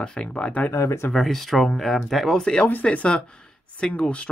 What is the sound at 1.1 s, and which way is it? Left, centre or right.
Speech, centre.